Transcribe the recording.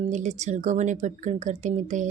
दिले चल गो म्हणे, पटकन करते मी तयारी.